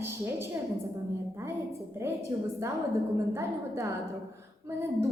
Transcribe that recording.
Ще червень запам'ятається третю виставу документального театру. Мене